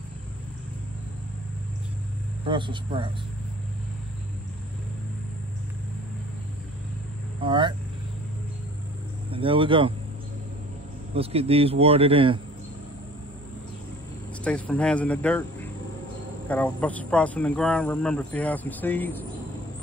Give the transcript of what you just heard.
Brussels sprouts. All right, and there we go. Let's get these watered in. Stays from hands in the dirt. Got our Brussels sprouts from the ground. Remember, if you have some seeds,